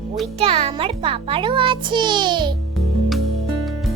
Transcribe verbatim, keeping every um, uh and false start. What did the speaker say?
ওইটা আমার পাপারও আছে।